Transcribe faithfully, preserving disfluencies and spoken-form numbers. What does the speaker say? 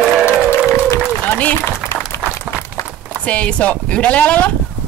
No niin. Seiso yhdellä jalalla.